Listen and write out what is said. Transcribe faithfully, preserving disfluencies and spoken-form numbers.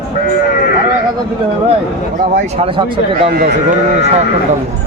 আরো এক হাজার দিলে হবে ভাই। ওরা ভাই সাড়ে সাতশো দাম যাচ্ছে, গরু সত্তর দাম।